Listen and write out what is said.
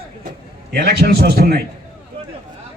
Elections వస్తున్నాయి.